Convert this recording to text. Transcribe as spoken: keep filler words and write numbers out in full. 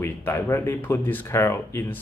We directly put this curve in.